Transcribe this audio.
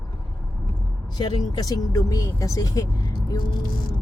Siya rin kasing dumi kasi yung